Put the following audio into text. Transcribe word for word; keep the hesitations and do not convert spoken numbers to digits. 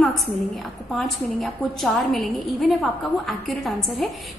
Marks मिलेंगे, आपको पांच मिलेंगे, आपको चार मिलेंगे, इवन if आपका वो एक्यूरेट आंसर है।